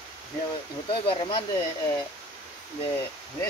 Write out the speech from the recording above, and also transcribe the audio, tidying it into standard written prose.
Jutoi barramande de.